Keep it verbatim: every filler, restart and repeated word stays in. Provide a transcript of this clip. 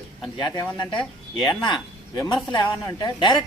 అందుచేత ఏముందంటే ఏమన్నా విమర్శలు ఏమన్నా ఉంటే డైరెక్ట్.